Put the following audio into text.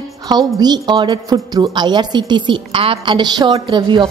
How we ordered food through IRCTC app and a short review of